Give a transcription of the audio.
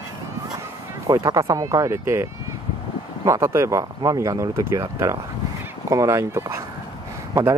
これ高さも変えれて、まあ例えばマミが乗るときだったらこのラインとか、まあ誰